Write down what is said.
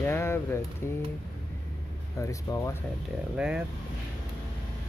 Berarti garis bawah saya delete.